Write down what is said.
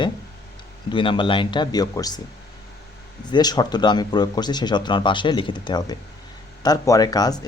2 number লাইনটা বিয়োগ করছি। যে শর্তটা আমি প্রয়োগ করছি সেই শর্তটা আমার পাশে লিখে দিতে হবে। তারপরে কাজ।